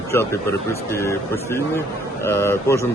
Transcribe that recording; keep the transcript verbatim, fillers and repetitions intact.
Чати переписки постійні. Е, Кожен.